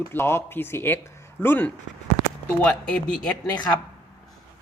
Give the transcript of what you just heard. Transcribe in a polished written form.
ชุดล้อ PCX รุ่น ตัว ABS นะครับ